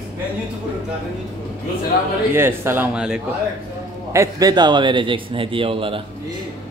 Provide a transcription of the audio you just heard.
Ben YouTuber'ım zaten, YouTuber'ım. Yes, selamun aleyküm. Hep bedava vereceksin hediye onlara. İyi.